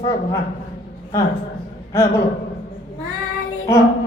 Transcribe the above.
হ্যাঁ হ্যাঁ হ্যাঁ বলো। মালিক। হ্যাঁ।